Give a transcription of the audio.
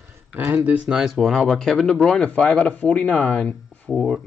And this nice one. How about Kevin De Bruyne, 5 out of 49 for